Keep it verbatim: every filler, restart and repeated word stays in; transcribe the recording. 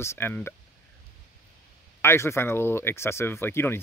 And I actually find that a little excessive. Like, you don't need